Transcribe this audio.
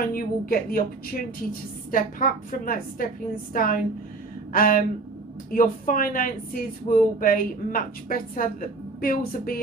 You will get the opportunity to step up from that stepping stone. Your finances will be much better. The bills will be